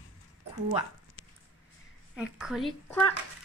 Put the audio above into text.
Qua. Eccoli qua.